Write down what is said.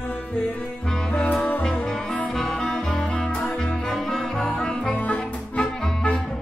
Feeling closer. I remember how.